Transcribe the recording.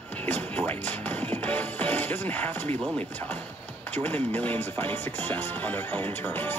Is bright. It doesn't have to be lonely at the top. Join the millions of finding success on their own terms.